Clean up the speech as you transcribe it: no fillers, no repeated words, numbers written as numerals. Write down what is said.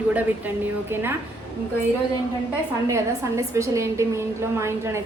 కూడా పెట్టండి, ఓకేనా? ఇంకా ఈరోజు ఏంటంటే సండే కదా, సండే స్పెషల్ ఏంటి మీ ఇంట్లో? మా ఇంట్లోనైతే.